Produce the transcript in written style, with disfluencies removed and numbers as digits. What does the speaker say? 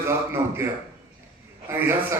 जात नव्हत्या आणि ह्या.